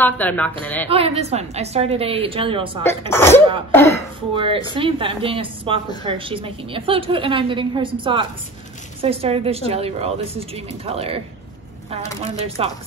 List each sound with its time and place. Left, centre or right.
0.0 s a man's voice: centre
0.8 s a woman's voice: centre
3.1 s speech: centre
4.4 s a woman's voice: centre
12.4 s a woman's voice: centre